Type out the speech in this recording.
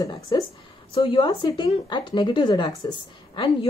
Z-axis. So you are sitting at negative z-axis and you